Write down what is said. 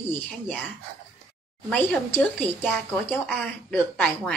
Vị khán giả. Mấy hôm trước thì cha của cháu A được tại ngoại.